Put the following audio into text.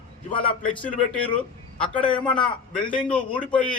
ఇవాళ ఫ్లెక్సీలు పెట్టిర్రు. అక్కడ ఏమన్నా బిల్డింగ్ ఊడిపోయి.